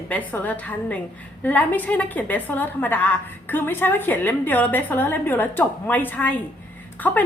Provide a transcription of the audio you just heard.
Bestseller ท่านหนึ่ง และไม่ใช่นักเขียน bestseller ธรรมดา คือไม่ใช่ว่าเขียนเล่มเดียวแล้ว bestseller เล่มเดียวแล้วจบไม่ใช่ เขาเป็น